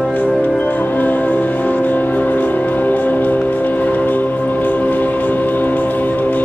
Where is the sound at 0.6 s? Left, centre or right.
Left.